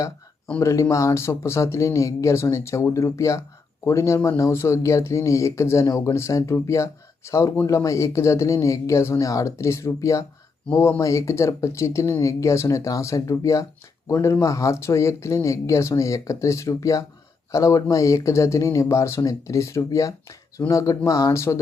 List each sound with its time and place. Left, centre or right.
0.6 s speech: left